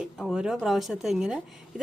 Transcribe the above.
ഓരോ പ്രാവശ്യത്തെ ഇങ്ങനെ. ഇത്.